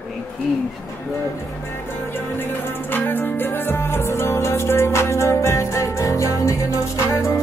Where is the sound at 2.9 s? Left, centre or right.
Left.